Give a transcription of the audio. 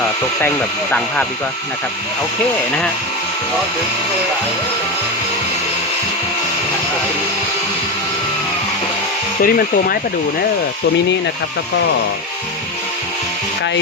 ตกแต่งแบบสร้างภาพดีกว่านะครับโอเคนะฮะ ตัวนี้มันตัวไม้ประดู่นะตัวมินินะครับ แล้วก็ ไก่